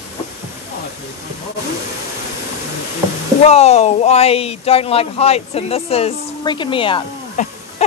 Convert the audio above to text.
Whoa, I don't like heights and this is freaking me out.